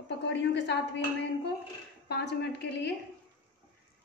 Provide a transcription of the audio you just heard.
पकौड़ियों के साथ भी हमें इनको 5 मिनट के लिए।